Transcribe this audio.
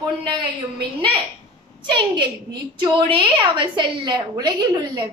புன்னகையும் மின்ன செங்கை வீச்சோடே அவள் செல்ல உலகிலுள்ள.